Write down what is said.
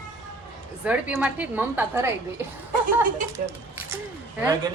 ઝડપીમાં ઠીક, મમતા ધરાઈ ગઈ. હે?